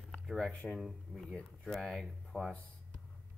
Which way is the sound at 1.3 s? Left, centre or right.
Centre.